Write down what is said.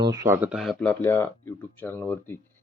स्वागत आहे आपलं आपल्या यूट्यूब चॅनलवरती.